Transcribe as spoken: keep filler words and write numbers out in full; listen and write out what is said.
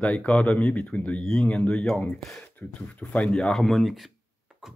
Dichotomy between the yin and the yang, to, to, to find the harmonic.